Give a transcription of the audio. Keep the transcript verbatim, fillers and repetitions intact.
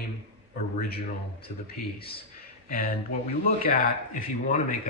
Original to the piece. And what we look at, if you want to make